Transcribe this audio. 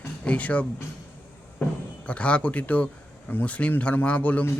এইসব তথাকথিত মুসলিম ধর্মাবলম্বী।